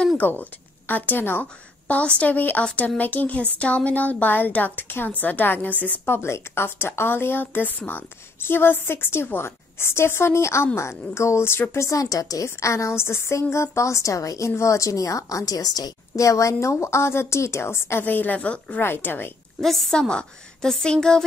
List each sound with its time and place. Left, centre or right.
0.2 s a woman's voice: left
12.4 s a woman's voice: left
16.3 s a woman's voice: left
18.0 s a woman's voice: left
18.8 s a woman's voice: left
19.6 s a woman's voice: centre